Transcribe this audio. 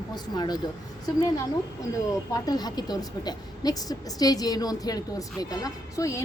Compost ಮಾಡೋದು. ಸುಮ್ಮನೆ ನಾನು ಒಂದು ಪಾಟಲ್ಲಿ ಹಾಕಿ ತೋರಿಸ್ಬಿಟ್ಟೆ. ನೆಕ್ಸ್ಟ್ ಸ್ಟೇಜ್ ಏನು ಅಂತ ಹೇಳಿ ತೋರಿಸ್ಬೇಕಲ್ಲ. ಸೊ ಏನು.